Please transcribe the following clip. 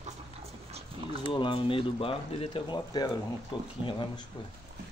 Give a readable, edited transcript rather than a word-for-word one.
Pisou lá no meio do barro, devia ter alguma pedra, um toquinho lá, mas foi.